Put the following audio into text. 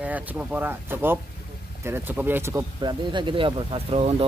Ya cukup ora? Cukup. Jadi cukup ya cukup. Berarti kayak gitu ya Bos Sastro untuk.